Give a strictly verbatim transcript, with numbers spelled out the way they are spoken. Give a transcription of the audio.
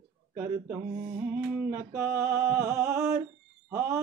करतम नकार।